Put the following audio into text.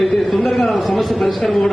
అయితే తొందరగా సమస్య పరిష్కారం.